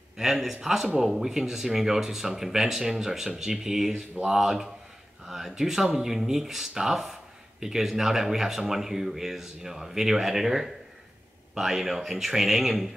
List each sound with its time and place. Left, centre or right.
0.2 s speech: centre
5.2 s a sound: centre
5.6 s speech: centre